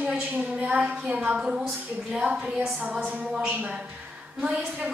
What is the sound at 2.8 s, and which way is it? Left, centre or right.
A woman's voice, right.